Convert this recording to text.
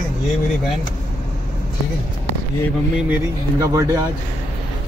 ये मेरी बहन, ठीक है, ये मम्मी मेरी, इनका बर्थडे आज।